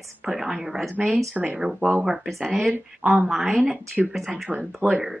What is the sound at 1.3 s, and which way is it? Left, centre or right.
Speech, right.